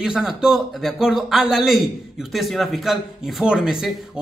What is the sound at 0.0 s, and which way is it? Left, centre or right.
A man's voice, centre.